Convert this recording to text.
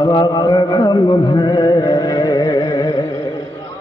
कदम है।